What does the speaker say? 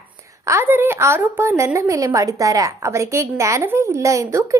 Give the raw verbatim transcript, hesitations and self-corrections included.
ಆದರೆ ಆರೋಪ ನನ್ನ ಮೇಲೆ ಮಾಡಿದ್ದಾರೆ. ಅವರಿಗೆ ಜ್ಞಾನವೇ ಇಲ್ಲ ಎಂದು.